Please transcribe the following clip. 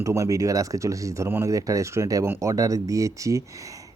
To my video. আর আজকে চলে এসেছি ধর্মনগরের একটা রেস্টুরেন্টে এবং অর্ডার দিয়েছি।